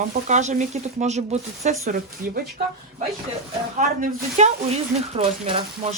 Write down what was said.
Вам покажемо, які тут може бути. Це сороківочка. Бачите, гарне взуття у різних розмірах може.